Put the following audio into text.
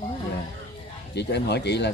Dạ. Chị cho em hỏi chị là.